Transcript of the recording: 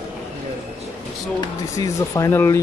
So this is the final.